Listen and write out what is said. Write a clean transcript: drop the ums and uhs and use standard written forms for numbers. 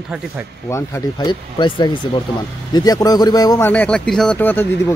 35। 135 price ৰাখিছে বৰ্তমান। যেতিয়া ক্ৰয় কৰিব আহিব মানে 1,30,000 টকাতে দি দিব।